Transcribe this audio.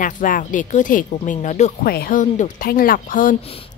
Nạp vào để cơ thể của mình nó được khỏe hơn, được thanh lọc hơn.